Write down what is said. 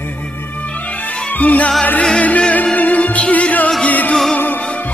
나르는 기러기도.